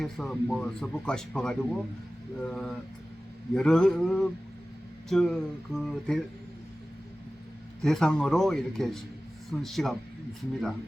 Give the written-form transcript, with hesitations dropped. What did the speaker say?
해서 뭐 써볼까 싶어가지고 여러 대상으로 이렇게 쓴 시가 있습니다.